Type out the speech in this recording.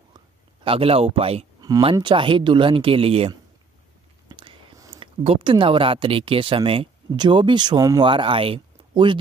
अगला उपाय, मनचाही दुल्हन के लिए। गुप्त नवरात्रि के समय जो भी सोमवार आए उस